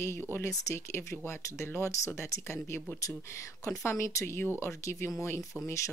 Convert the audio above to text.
You always take every word to the Lord so that he can be able to confirm it to you or give you more information.